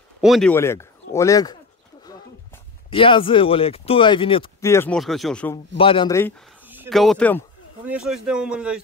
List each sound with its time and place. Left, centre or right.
0.2 s speech: centre
2.9 s speech: centre
5.8 s speech: centre
6.7 s speech: centre